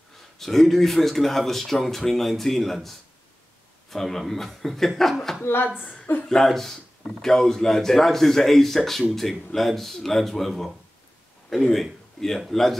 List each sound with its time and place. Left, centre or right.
0.4 s speech: centre
5.4 s speech: left
6.2 s a man's voice: centre